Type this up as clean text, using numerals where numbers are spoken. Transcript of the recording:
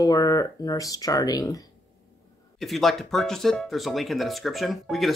For nurse charting. If you'd like to purchase it, there's a link in the description. We get a